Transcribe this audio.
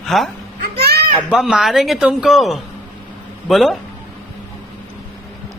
हाँ, अब्बा मारेंगे तुमको, बोलो।